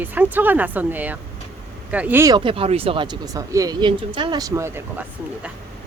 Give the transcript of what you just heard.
상처가 났었네요. 그러니까 얘 옆에 바로 있어가지고서 얘는 좀 잘라 심어야 될 것 같습니다.